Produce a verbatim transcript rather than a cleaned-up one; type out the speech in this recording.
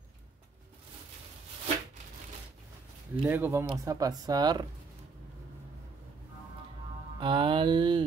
Luego vamos a pasar al